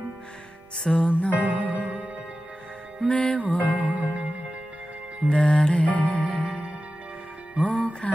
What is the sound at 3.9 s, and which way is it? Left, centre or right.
Music, right.